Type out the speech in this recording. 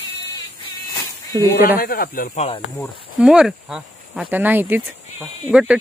सगळीकडं. मोर आणायचं का आपल्याला फळायला मोर? मोर? हा. आता नाही तीच. गोट.